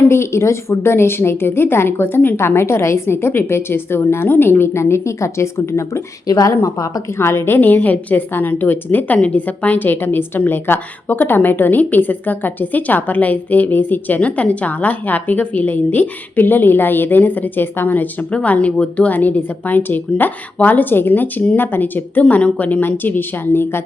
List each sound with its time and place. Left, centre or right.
0.1 s speech: left
6.2 s a woman's voice: left
6.5 s a woman's voice: left
7.2 s a woman's voice: left